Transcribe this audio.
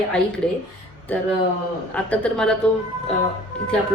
आईकडे. तर आता तर मला तो इथे आपला.